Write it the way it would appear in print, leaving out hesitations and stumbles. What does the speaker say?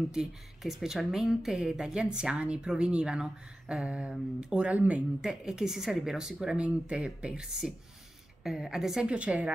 Che specialmente dagli anziani provenivano oralmente e che si sarebbero sicuramente persi. Ad esempio c'era